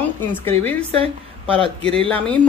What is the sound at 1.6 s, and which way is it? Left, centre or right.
Speech, centre.